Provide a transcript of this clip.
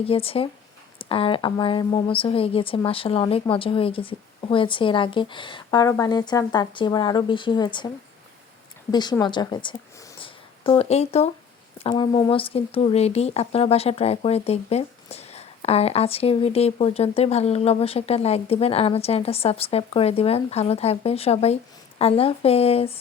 গিয়েছে আর আমার মোমোসও হয়ে গিয়েছে। মাশাআল্লাহ অনেক মজা হয়েছে। এর আগে আরও বানিয়েছিলাম, তার চেয়ে এবার আরও বেশি হয়েছে, বেশি মজা হয়েছে। তো এই তো আমার মোমোস কিন্তু রেডি। আপনারা বাসায় ট্রাই করে দেখবেন। আর আজকের ভিডিও এই পর্যন্তই। ভালো লাগলে অবশ্যই একটা লাইক দিবেন আর আমার চ্যানেলটা সাবস্ক্রাইব করে দিবেন। ভালো থাকবেন সবাই। আল্লাহ হাফেজ।